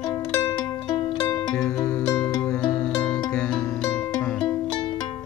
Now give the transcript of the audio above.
2, 3, 4.